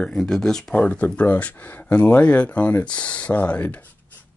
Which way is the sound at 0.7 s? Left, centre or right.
Left.